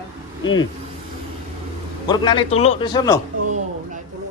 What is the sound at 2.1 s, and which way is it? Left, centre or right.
Speech, centre.